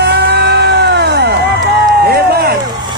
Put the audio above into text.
Hebat.